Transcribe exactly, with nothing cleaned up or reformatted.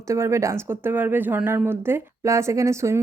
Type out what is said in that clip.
করতে পারবে, ডান্স করতে পারবে ঝর্ণার মধ্যে। প্লাস এখানে সুইমিং।